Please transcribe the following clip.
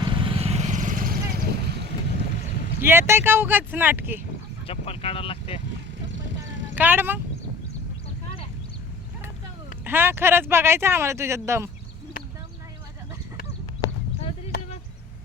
येत आहे का उगाच नाटकी? चप्पल काढायला लागते. काढ मग. हा, खरंच बघायचं आम्हाला तुझ्यात दम.